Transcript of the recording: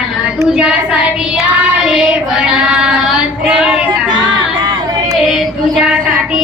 तुझ्यासाठी आले वनात रे कान्हा रे, तुझ्यासाठी.